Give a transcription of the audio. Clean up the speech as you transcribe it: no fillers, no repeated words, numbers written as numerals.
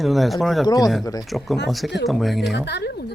누나의 손을 잡기는 부끄러워서 그래. 조금 어색했던 모양이네요.